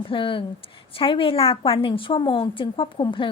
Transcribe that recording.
เพลิง ใช้เวลากว่า 1 ชั่วโมงจึงควบคุมเพลิง